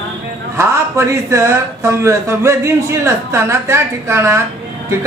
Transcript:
हा परिसर संवेदनशील असताना त्या ठिकाणात.